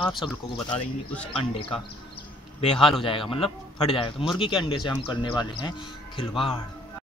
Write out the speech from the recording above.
आप सब लोगों को बता देंगे उस अंडे का बेहाल हो जाएगा, मतलब फट जाएगा। तो मुर्गी के अंडे से हम करने वाले हैं खिलवाड़।